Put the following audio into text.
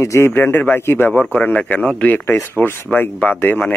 যেই ব্র্যান্ডের বাইকই ব্যবহার করেন না কেন, দুই একটা স্পোর্টস বাইক বাদে, মানে।